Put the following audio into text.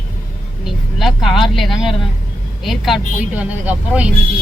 இன்னைக்கு ஃபுல்லாக கார்லேயே தாங்க இருந்தேன். ஏற்காடு போயிட்டு வந்ததுக்கப்புறம் இன்னைக்கு.